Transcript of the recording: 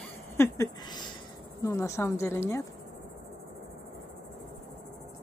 Ну, на самом деле нет.